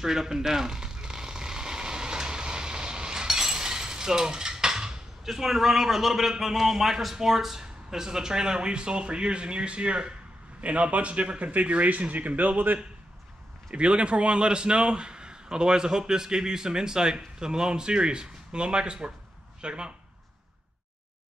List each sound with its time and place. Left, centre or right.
0.0 s a sound: centre
5.2 s a man's voice: centre; by 12.7 s right
13.7 s a man's voice: right